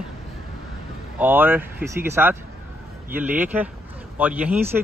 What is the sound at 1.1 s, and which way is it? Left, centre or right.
Speech, centre.